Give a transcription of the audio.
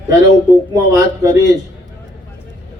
ત્યારે હું ટૂંકમાં વાત કરીશ.